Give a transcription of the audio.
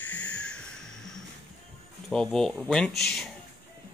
12-volt winch.